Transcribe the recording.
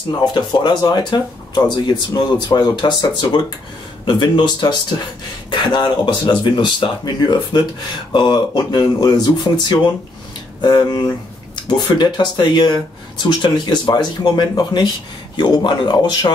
Auf der Vorderseite, also jetzt nur so zwei so Taster zurück, eine Windows-Taste, keine Ahnung, ob es in das Windows-Start-Menü öffnet, und eine Suchfunktion. Wofür der Taster hier zuständig ist, weiß ich im Moment noch nicht. Hier oben an- und ausschalten.